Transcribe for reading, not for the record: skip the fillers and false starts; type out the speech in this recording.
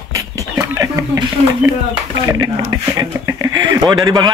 Oh, dari Bang.